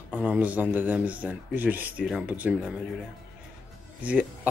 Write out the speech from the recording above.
Anamızdan, dədəmizdən üzr istəyirəm bu cümləmə görə. Bizi.